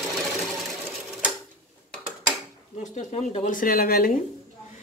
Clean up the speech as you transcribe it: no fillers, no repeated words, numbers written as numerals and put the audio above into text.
दोस्तों इसमें हम डबल सिलाई लगा लेंगे।